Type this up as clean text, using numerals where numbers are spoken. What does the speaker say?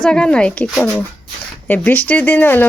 জায়গা নাই, কি করবো? এই বৃষ্টির দিনে হলো।